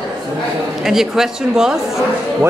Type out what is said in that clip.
And your question was?